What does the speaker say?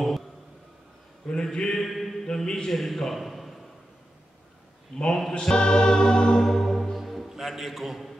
Que le Dieu de miséricorde montre sa Bandeko.